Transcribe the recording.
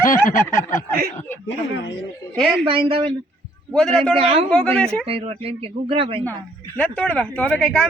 એમ બાંધાવે ને. ગોદડા તોડવા બહુ ગમે છે? કર્યું એટલે એમ કે ઘૂઘરા બાંધ્યા. નથી તોડવા તો હવે કઈ કામ.